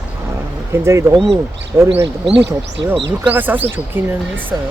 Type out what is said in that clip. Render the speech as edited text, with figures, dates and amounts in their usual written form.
굉장히 너무 여름엔 너무 덥고요. 물가가 싸서 좋기는 했어요.